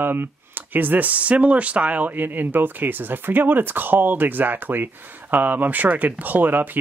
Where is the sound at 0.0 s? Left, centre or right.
Right.